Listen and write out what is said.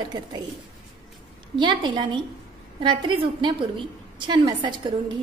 करता येईल. या तेलाने रात्री झोपण्यापूर्वी छान मसाज करून घ्यायची.